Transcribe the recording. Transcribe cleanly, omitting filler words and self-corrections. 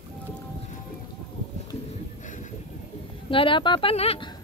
Nggak ada apa-apa, nak.